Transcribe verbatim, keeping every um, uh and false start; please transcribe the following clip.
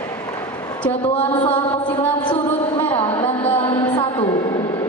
Jatuhan sah pesilat sudut merah gelanggang satu.